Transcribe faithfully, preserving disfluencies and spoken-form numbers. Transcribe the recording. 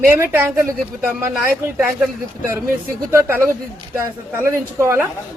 మేమే ట్యాంకర్లు తిప్పుతాం, మా నాయకులు ట్యాంకర్లు తిప్పుతారు. మీరు సిగ్గుతో తలకు తలదించుకోవాలా?